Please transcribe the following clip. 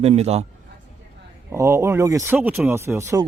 입니다. 오늘 여기 서구청에 왔어요.